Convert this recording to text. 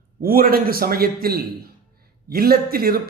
ஊரடங்கு சமயத்தில் இல்லத்தில்.